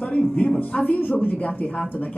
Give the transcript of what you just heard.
Estarem vivas. Havia um jogo de gato e rato naquela.